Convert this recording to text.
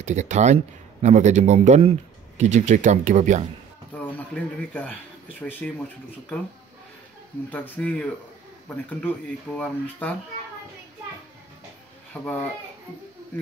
Ketika thain nama ka jingbom don ki jing trekam ki babiang. To nakling demi ka SYC mo chudu circle muntak sni bani kendu i Power Minister haba.